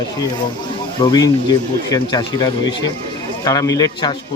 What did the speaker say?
চাষি এবং প্রবীণ যে বর্ষিয়ান চাষিরা রয়েছে তারা মিলেট চাষ।